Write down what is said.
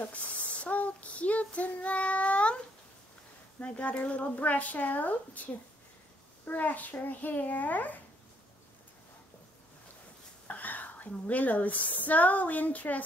Looks so cute in them. And I got her little brush out to brush her hair. Oh, and Willow's so interested.